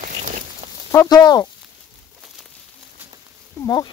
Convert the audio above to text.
밥통! 막.